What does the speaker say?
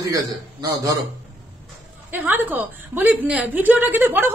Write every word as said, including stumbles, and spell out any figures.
ঠিক আছে, না ধরো। এ হ্যাঁ দেখো, বলি ভিডিওটা কিন্তু বড়।